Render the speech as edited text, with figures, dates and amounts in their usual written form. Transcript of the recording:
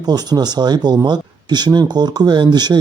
Postuna sahip olmak, kişinin korku ve endişe.